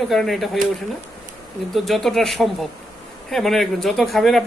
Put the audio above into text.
কারণে এটা হয়ে ওঠে না, কিন্তু যতটা সম্ভব, হ্যাঁ মনে রাখবেন, যত খাবেন।